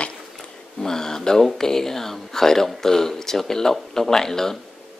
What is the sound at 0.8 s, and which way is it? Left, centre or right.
Speech, centre.